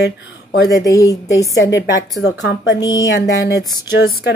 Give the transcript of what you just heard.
or that they send it back to the company, and then it's just